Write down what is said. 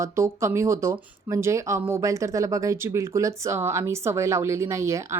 तो कमी होतो. म्हणजे मोबाईल तर त्याला बघायची बिलकुलच आम्ही सवय लावलेली नाही आहे.